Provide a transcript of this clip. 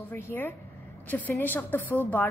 Over here to finish up the full bottom.